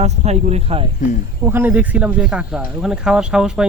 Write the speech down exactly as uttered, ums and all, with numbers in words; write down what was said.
মাছ fry করে খায়। হুম। ওখানে দেখছিলাম যে কাঁকড়া, ওখানে খাওয়ার সাহস পাই।